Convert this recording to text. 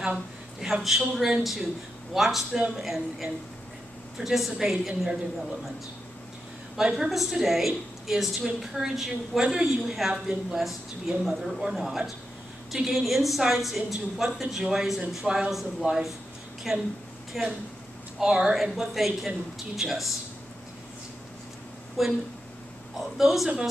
To have children, to watch them and participate in their development. My purpose today is to encourage you, whether you have been blessed to be a mother or not, to gain insights into what the joys and trials of life can are and what they can teach us. When those of us